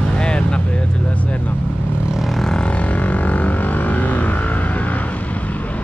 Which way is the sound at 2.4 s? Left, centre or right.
Left.